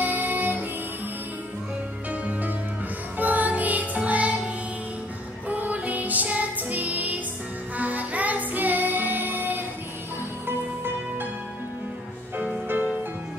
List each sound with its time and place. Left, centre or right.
0.0 s music: right
2.0 s music: right
5.5 s music: right
12.6 s music: right